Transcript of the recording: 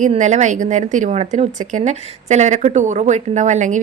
ഇന്നലെ വൈകുന്നേരം തിരുവോണത്തിന് ഉച്ചയ്ക്ക് തന്നെ ചിലവരൊക്കെ ടൂറ് പോയിട്ടുണ്ടാവും, അല്ലെങ്കിൽ